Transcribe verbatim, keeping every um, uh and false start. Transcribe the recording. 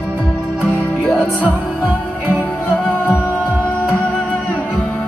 อย่าทำมันอีกเลย